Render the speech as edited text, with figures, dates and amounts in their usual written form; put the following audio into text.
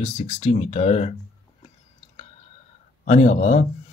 60 metre. अनि अब।